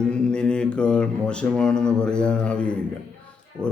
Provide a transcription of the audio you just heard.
മോശമാണെന്ന് പറയാനാവുകയില്ല.